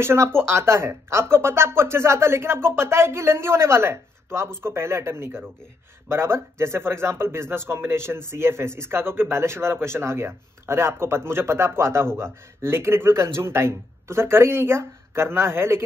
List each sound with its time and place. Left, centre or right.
0.0 s speech: right